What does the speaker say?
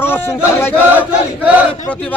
Chwng thanglai tongo. Protibad.